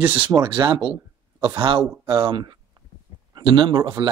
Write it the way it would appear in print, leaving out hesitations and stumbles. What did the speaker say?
Just a small example of how the number of